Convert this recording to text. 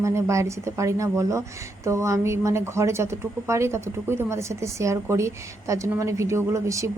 মানে বাইরে যেতে পারি না বলো। তো আমি মানে ঘরে যতটুকু পারি ততটুকুই তোমাদের সাথে শেয়ার করি, তার জন্য মানে ভিডিওগুলো বেশি।